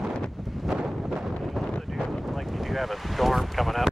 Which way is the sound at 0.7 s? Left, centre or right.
Right.